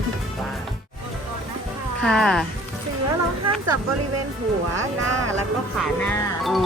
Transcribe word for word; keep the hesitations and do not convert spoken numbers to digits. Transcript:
ค่ะ เสือเราห้ามจับบริเวณหัวหน้าแล้วก็ขาหน้า